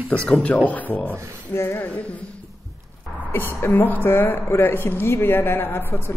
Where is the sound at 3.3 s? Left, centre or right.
Left.